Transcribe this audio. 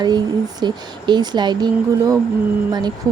এই স্লাইডিংগুলো মানে খুব।